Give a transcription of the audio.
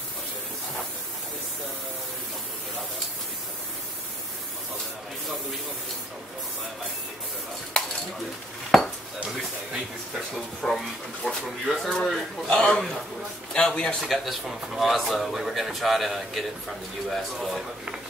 Was this paint is special from imported from US or? No, we actually got this from Oslo. We were going to try to get it from the U.S., but